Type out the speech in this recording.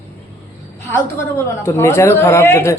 ফালতু কথা বলো না। তোর নেচারও খারাপ। যাতে।